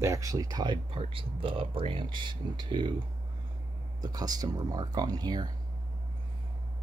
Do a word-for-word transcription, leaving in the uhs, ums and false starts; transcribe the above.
They actually tied parts of the branch into the custom remark on here.